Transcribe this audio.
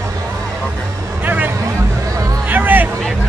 Eric! Eric!